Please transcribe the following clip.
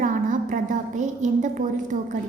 ராணா பிரதாப்பை எந்த போரில் தோற்கடித்தார்?